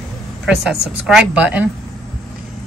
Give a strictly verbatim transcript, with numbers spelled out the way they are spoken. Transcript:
Press that subscribe button.